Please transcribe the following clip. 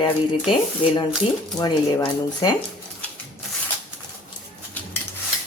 આવી રીતે વેલણથી વણી લેવાનું છે.